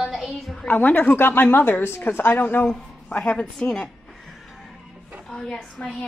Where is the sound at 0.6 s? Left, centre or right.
Left.